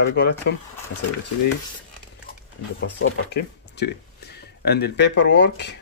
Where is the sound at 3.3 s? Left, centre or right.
Left.